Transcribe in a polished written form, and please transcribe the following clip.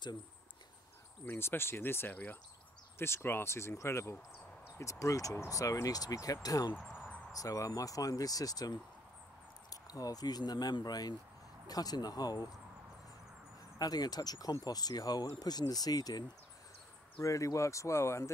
I mean, especially in this area, this grass is incredible. It's brutal, so it needs to be kept down. So I find this system of using the membrane, cutting the hole, adding a touch of compost to your hole and putting the seed in really works well. And